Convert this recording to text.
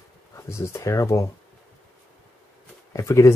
This is terrible. I forget his